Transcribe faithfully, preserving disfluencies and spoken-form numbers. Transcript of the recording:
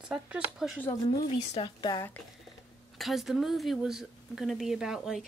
So that just pushes all the movie stuff back, because the movie was gonna be about like